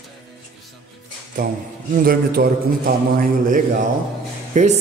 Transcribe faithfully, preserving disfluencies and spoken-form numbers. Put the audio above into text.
Então, um dormitório com um tamanho legal.